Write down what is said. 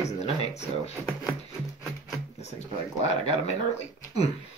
In the night, so this thing's probably glad I got them in early.